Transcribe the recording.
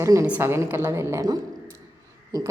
నేను 7 కల్లా వెళ్ళాను. ఇంకా.